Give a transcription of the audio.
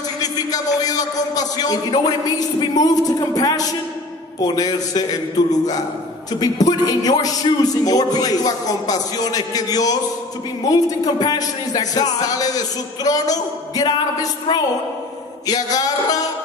Significa movido a compasión? And you know what it means to be moved to compassion? Ponerse en tu lugar. To be put in your shoes, in your place. Movido A compasión es que Dios To be moved in compassion is that God se sale de su trono get out of his throne y agarra.